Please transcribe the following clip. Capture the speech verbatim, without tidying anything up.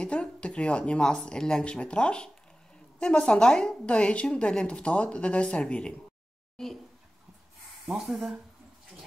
Të krijohet një masë e lëngshme trash dhe mbasandaj do e heqim, do e lëmë të ftohet dhe do e servirim. Mos dhe.